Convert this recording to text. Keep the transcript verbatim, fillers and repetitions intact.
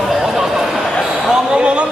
我冇。